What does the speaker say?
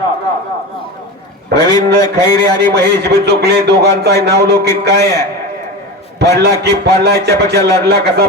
रवींद्र खैरे आणि महेश बिचुकले दोघांचाही नाव लौकिक काय आहे? पडला की पडला, याच्यापेक्षा लढला कसा.